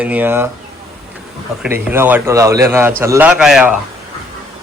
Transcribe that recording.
अकडे हिना वाटो लावले ना, चल्ला काय.